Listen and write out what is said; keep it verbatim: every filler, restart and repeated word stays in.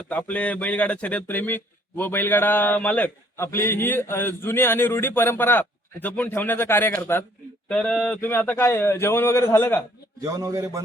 आपले बैलगाडा शर्यत प्रेमी व बैलगाडा मालक आपली ही अ, जुनी आणि रूढी परंपरा जपून ठेवण्याचं कार्य करतात. तर अ, तुम्ही आता काय अ, जेवण वगैरे झालं का? जेवण वगैरे.